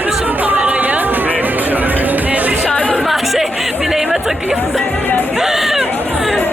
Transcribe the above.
Kamerayı. Evet, düşer, dur ben şey bileğime takayım da.